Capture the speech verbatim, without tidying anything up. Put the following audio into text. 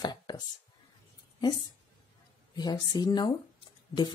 Factors. Yes, we have seen now.